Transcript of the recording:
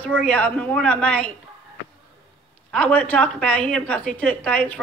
Three of them, and one of them ain't. I wouldn't talk about him because he took things from.